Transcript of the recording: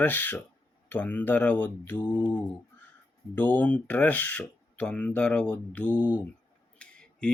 Rush. తొందరవద్దు. Don't rush. తొందరవద్దు.